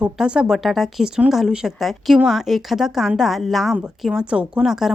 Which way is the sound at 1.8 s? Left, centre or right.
Centre.